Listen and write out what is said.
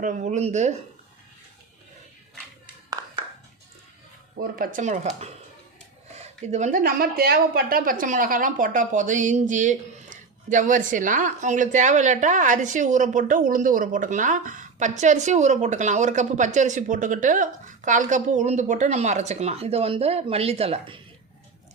அப்புறம் உளுந்து, ஒரு பச்சை மிளகா. இது வந்து நம்ம தேவைப்பட்டால் பச்சை மிளகாலாம் போட்டால் போதும். இஞ்சி, ஜவ்வரிசிலாம் உங்களுக்கு தேவையில்லாட்டா அரிசி ஊற போட்டு உளுந்து ஊற போட்டுக்கலாம். பச்சை அரிசி ஊற போட்டுக்கலாம். ஒரு கப்பு பச்சை அரிசி போட்டுக்கிட்டு கால் கப்பு உளுந்து போட்டு நம்ம அரைச்சிக்கலாம். இது வந்து மல்லித்தழை.